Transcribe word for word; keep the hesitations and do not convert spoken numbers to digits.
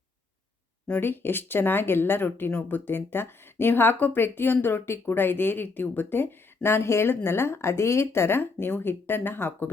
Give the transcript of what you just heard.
ನೋಡಿ ಎಷ್ಟು ಚೆನ್ನಾಗಿ ಎಲ್ಲ ರೊಟ್ಟಿನೂ ಉಬ್ಬುತ್ತೆ ಅಂತ. ನೀವು ಹಾಕೋ ಪ್ರತಿಯೊಂದು ರೊಟ್ಟಿ ಕೂಡ ಇದೇ ರೀತಿ ಉಬ್ಬುತ್ತೆ. ನಾನು ಹೇಳಿದ್ನಲ್ಲ, ಅದೇ ಥರ ನೀವು ಹಿಟ್ಟನ್ನು ಹಾಕೋಬೇಕು.